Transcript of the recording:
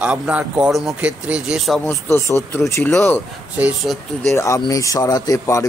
আপনার কর্মক্ষেত্রে যে সমস্ত শত্রু ছিল সেই শত্রুদের আপনি সরাতে পারবেন।